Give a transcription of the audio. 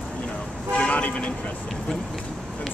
You know, you're not even interested.